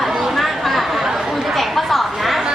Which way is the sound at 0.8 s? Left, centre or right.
Centre.